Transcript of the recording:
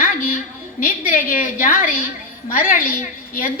ನಿದ್ರೆಗೆ ಜಾರಿ ಮರಳಿ ಎದ್ದು.